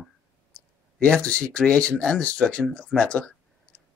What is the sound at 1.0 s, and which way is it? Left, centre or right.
Speech, centre.